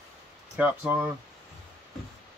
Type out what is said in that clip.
Caps on.